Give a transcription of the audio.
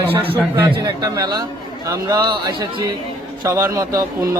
সুপ্রাচীন একটা মেলা, আমরা এসেছি সবার মতো পূর্ণ।